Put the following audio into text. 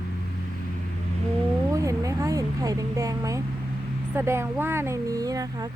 โอ้เห็นไหมคะ เห็นไข่แดงๆไหม แสดงว่าในนี้นะคะ